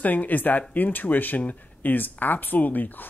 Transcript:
Thing is that intuition is absolutely